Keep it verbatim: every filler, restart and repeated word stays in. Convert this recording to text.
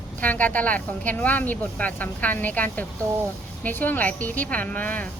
ทางการตลาดของแคนวามีบทบาทสำคัญในการเติบโตในช่วงหลายปีที่ผ่านมา